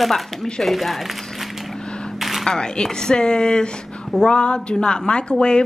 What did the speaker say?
The box, let me show you guys. All right, it says raw, do not microwave,